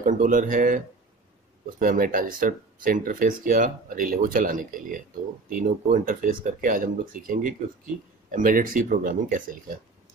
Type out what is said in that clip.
Controller है, उसमें हमने ट्रांजिस्टर से इंटरफेस किया रिले को चलाने के लिए। तो तीनों को इंटरफेस करके आज हम लोग सीखेंगे कि उसकी एम्बेडेड सी प्रोग्रामिंग कैसे लिखें।